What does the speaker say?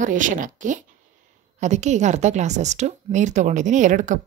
Ration ಅಕ್ಕಿ. ಅದಕ್ಕೆ ಈಗ ಅರ್ಧ ಗ್ಲಾಸಷ್ಟು ನೀರು ತೊಗೊಂಡಿದ್ದೀನಿ. 2 ಕಪ್.